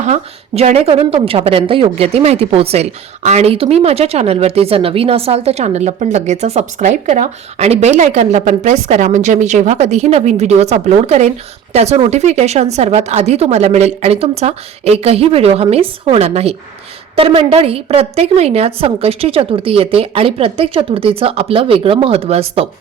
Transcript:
पहा, जेणेकरून तुमच्यापर्यंत योग्य ती माहिती पोहोचेल. आणि तुम्ही माझ्या चॅनलवरती जर नवीन असाल तर चॅनलला पण लगेच सबस्क्राईब करा आणि बेल आयकॉनला पण प्रेस करा, म्हणजे मी जेव्हा कधीही नवीन व्हिडिओज अपलोड करेन त्याचं नोटिफिकेशन सर्वात आधी तुम्हाला मिळेल आणि तुमचा एकही व्हिडिओ हा मिस होणार नाही. तर मंडळी, प्रत्येक महिन्यात संकष्टी चतुर्थी येते आणि प्रत्येक चतुर्थीचं आपलं वेगळं महत्त्व असतं.